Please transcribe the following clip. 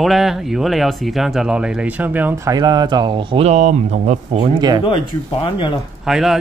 好咧，如果你有時間就落嚟利昌錶行睇啦，就好多唔同嘅款嘅。都係絕版㗎啦。係啦。